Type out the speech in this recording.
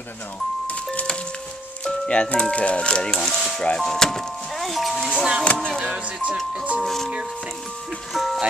No. Yeah, I think Daddy wants to drive it. It's not one of those. It's a repair thing. I